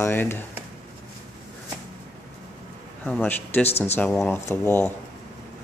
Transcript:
How much distance I want off the wall.